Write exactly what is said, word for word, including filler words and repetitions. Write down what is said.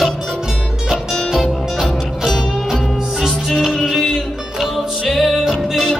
Sister Lil, don't share.